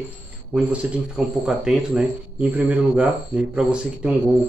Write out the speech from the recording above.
Onde você tem que ficar um pouco atento, né? E em primeiro lugar, né, para você que tem um Gol.